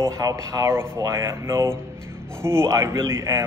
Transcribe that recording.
How powerful I am, know who I really am.